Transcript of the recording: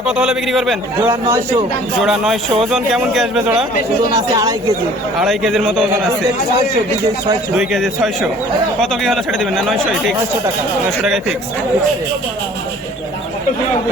কত হলে বিক্রি করবেন? জোড়া 900। জোড়া 900। ওজন কেমন কি আসবে জোড়া? ওজন আছে 2.5 কেজি। 2.5 কেজির মতো ওজন আছে। 600, 2 কেজি 600। 2 কেজি 600। কত কি হলে ছেড়ে দিবেন? না 900 ফিক্স? 900 টাকা। 900 টাকায় ফিক্স।